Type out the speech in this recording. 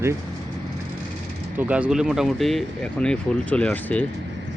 তো গাছগুলি মোটামুটি এখনই ফুল চলে আসছে।